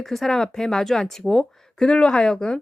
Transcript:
그 사람 앞에 마주 앉히고 그들로 하여금.